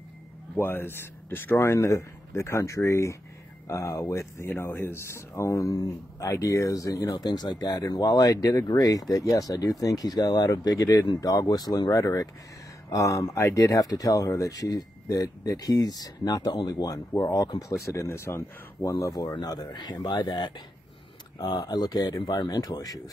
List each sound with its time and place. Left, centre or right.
0.6 s speech: left
4.4 s speech: left
5.7 s speech: left
8.0 s speech: left